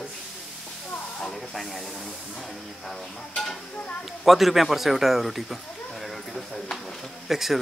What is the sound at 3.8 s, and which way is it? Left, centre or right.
Speech, left.